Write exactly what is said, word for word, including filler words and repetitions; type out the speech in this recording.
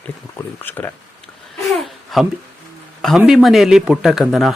Click ಮಾಡ್ಕೊಳ್ಳಿ ವೀಕ್ಷಕರೇ. ಹಂಬಿ ಹಂಬಿ ಮನೆಯಲ್ಲಿ ಪುಟ್ಟ ಕಂದನ.